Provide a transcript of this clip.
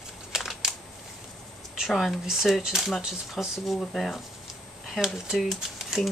Try and research as much as possible about how to do things.